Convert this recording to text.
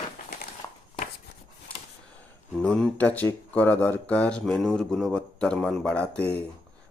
নুনটা চেক করা দরকার মেনুর গুণবত্তার মান বাড়াতে।